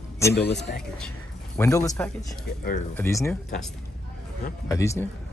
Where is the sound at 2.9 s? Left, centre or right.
Centre.